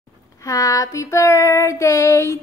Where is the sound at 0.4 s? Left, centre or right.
Left.